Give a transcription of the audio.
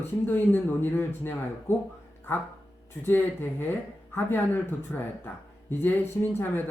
심도 있는 논의를 진행하였고 각 주제에 대해 합의안을 도출하였다. 이제 시민참여단.